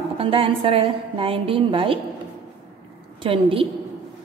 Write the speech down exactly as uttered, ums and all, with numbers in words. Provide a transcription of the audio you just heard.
അപ്പം എന്താ answer? Nineteen by twenty.